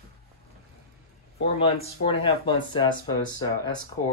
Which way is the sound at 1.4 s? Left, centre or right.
Centre.